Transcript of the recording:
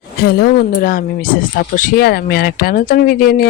Hello বন্ধুরা, আমি Mrs Tapasi আর আমি আরেকটা নতুন ভিডিও নিয়ে।